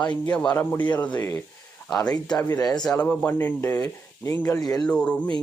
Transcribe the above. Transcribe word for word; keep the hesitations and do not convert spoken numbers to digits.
இங்கே வர முடியறது. அதை தவிர செலவு பண்ணிண்டு நீங்கள் எல்லோரும்.